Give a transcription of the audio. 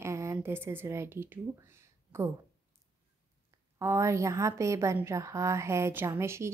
And this is ready to go. और यहाँ पे बन रहा है जामे शीरी।